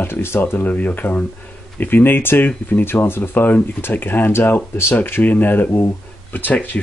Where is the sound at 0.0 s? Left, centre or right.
Left.